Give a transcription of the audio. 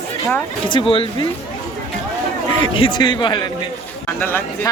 হ্যাঁ, কিছু বলবি? কিছুই বলার নেই। ঠান্ডা লাগছে।